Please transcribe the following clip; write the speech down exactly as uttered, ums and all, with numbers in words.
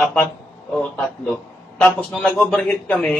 Apat o tatlo. Tapos nung nag-overheat kami,